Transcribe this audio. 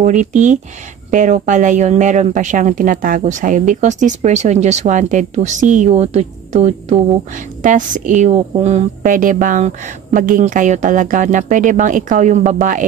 Pero pala yun, meron pa siyang tinatago sa'yo because this person just wanted to see you, to test you kung pwede bang maging kayo talaga, na pwede bang ikaw yung babae.